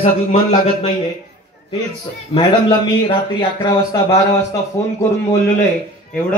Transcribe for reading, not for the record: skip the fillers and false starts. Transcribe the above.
मन लागत नाहीये. तेच मॅडमला मी रात्री 11 वाजता 12 वाजता फोन करून बोललेलो आहे. एवढा.